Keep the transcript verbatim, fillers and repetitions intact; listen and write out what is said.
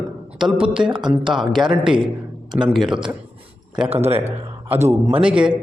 ತಲುಪುತ್ತೆ ಅಂತ ಗ್ಯಾರಂಟಿ ನಮಗೆ ಇರುತ್ತೆ. ಯಾಕಂದರೆ ಅದು ಮನೆಗೆ.